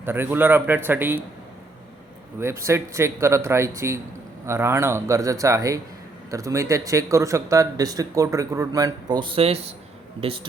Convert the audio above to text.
तर रेग्युलर अपडेटसाठी website check करत राहणं गरजेचं आहे. तर तुम्ही इथे चेक करू शकता, District Court recruitment process, district.